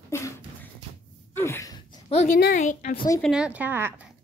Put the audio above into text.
Well, good night. I'm sleeping up top.